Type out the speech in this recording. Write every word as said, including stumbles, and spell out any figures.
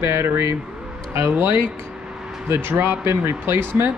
Battery. I like the drop-in replacement.